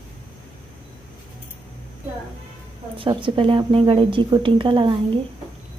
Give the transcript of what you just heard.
सबसे पहले अपने गणेश जी को टीका लगाएंगे।